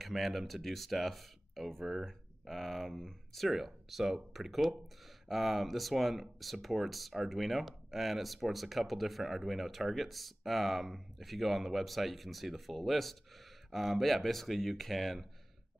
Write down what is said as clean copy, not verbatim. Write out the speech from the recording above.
Command them to do stuff over serial. So pretty cool. This one supports Arduino, and it supports a couple different Arduino targets. If you go on the website, you can see the full list. But yeah, basically you can